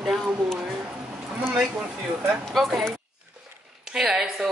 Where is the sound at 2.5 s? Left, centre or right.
Centre.